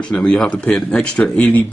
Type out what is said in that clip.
Unfortunately, you'll have to pay an extra 80